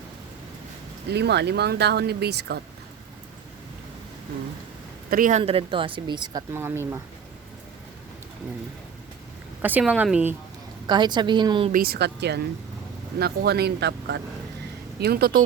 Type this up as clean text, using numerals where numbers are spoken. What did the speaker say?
Lima ang dahon ni base cut. 300 to ha, si base cut mga mima. Yan. Kasi mga mi, kahit sabihin mong base cut yan, nakuha na yung top cut, yung totoo.